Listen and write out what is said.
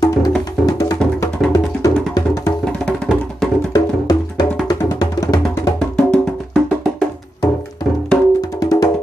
(no speech)